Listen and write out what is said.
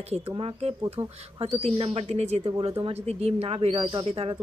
তোমাকে প্রথম হয়তো 3 নম্বর দিনে যেতে বলো, তোমার যদি ডিম না বেরোয় তবে তারা।